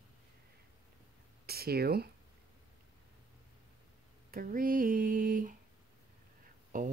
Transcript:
2, 3. Oh.